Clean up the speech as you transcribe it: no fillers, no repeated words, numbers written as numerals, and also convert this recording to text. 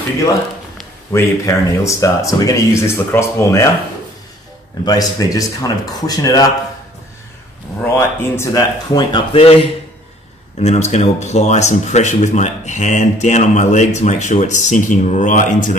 Fibula, where your peroneals start. So we're going to use this lacrosse ball now and basically just kind of cushion it up right into that point up there. And then I'm just going to apply some pressure with my hand down on my leg to make sure it's sinking right into